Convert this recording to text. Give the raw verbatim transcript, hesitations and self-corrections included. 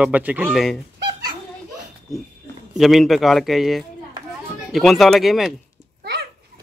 बच्चे खेल रहे हैं ज़मीन पे काट के। ये ये कौन सा वाला गेम है?